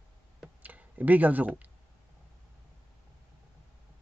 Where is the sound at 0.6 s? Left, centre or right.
Right.